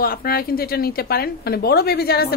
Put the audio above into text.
আপনারা কিন্তু এটা নিতে পারেন, মানে বড় বেবি যারা আছে।